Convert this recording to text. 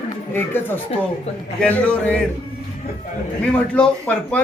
एकच असतो, yellow red. मी म्हटलो पर्पल.